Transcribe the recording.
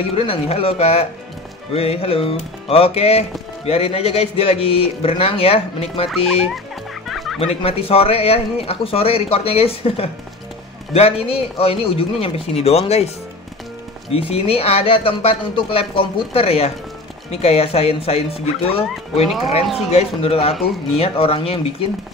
Lagi berenang nih. Halo kak. Wih, halo. Oke, biarin aja guys, dia lagi berenang ya, menikmati sore ya. Ini aku sore recordnya guys. Dan ini, oh ini ujungnya nyampe sini doang guys. Di sini ada tempat untuk lab komputer ya. Ini kayak science-science gitu. Wah, ini keren sih guys menurut aku. Niat orangnya yang bikin.